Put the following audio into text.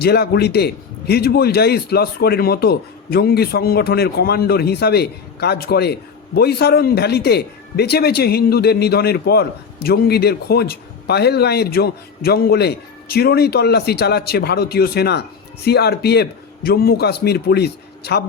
জেলাগুলিতে হিজবুল জাইশ লস্করের মতো জঙ্গি সংগঠনের কমান্ডার হিসাবে কাজ করে। বৈসারন ভ্যালিতে বেছে বেছে হিন্দুদের নিধনের পর জঙ্গিদের খোঁজ পাহেলগাঁয়ের জঙ্গলে চিরুনি তল্লাশি চালাচ্ছে ভারতীয় সেনা, সিআরপিএফ, জম্মু কাশ্মীর পুলিশ।